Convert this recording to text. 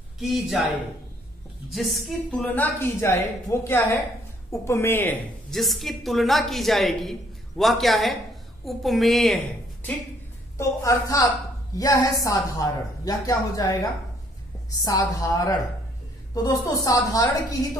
की जाए, जिसकी तुलना की जाए वो क्या है? उपमेय है। जिसकी तुलना की जाएगी वह क्या है? उपमेय है। ठीक, तो अर्थात यह है साधारण, यह क्या हो जाएगा? साधारण। तो दोस्तों साधारण की ही तो